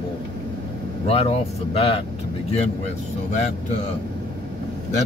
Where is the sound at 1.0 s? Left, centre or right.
Left.